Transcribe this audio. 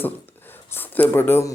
ശ്രദ്ധയിൽപ്പെടും.